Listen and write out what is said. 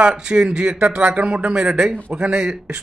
CNG একটা ট্রাকের মধ্যে মেরে দেয়, ওখানে।